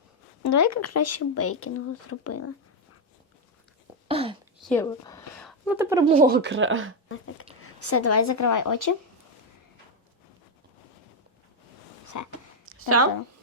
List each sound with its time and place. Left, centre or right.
0.4 s speech: left
4.1 s a sound: centre
4.6 s speech: centre
6.3 s speech: right
7.8 s speech: left
12.0 s a sound: left
12.9 s speech: right